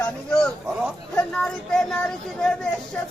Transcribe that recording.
স্বামী গো, বলো। নারীতে নারী চিনে, বেশ্যা।